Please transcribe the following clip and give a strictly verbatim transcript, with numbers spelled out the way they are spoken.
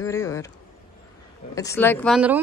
River. It's like one room.